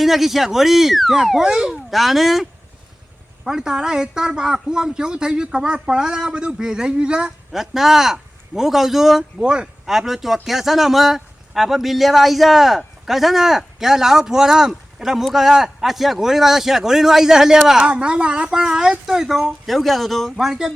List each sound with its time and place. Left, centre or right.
0.0 s a man's voice: centre
7.5 s speech: centre
9.4 s speech: centre
9.8 s a man's voice: centre
19.6 s a man's voice: centre
20.3 s speech: centre